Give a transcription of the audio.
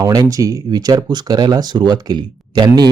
पाहुण्यांची विचारपूस करायला सुरुवात केली. त्यांनी.